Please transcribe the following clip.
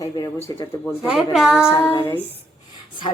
বেরোবো সেটা তো বলতে দেবে না সারপ্রাইজ।